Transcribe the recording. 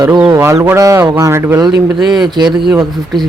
వాళ్ళు కూడా ఒక 100 పిల్లలు దింపితే చేతికి ఒక 50-60.